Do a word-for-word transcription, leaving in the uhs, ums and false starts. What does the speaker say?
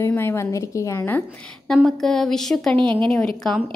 മായി വന്നിരിക്കുകയാണ്. നമുക്ക് വിഷുക്കണി എങ്ങനെ ഒരുക്കാം.